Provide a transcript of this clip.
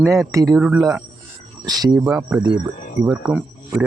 പിന്നെ തിരൂരുള്ള ഷീബ പ്രദീപ്, ഇവർക്കും ഒരു